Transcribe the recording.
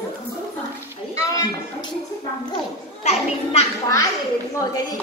Tại mình nặng quá thì ngồi cái gì.